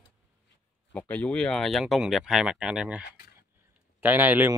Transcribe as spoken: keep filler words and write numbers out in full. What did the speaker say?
Một cây duối dáng tung đẹp hai mặt anh em nha. Cây này liền.